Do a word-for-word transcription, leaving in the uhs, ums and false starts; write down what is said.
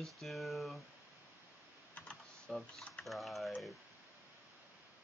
Just do subscribe.